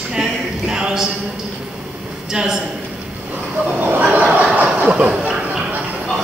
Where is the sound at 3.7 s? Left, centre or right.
Right.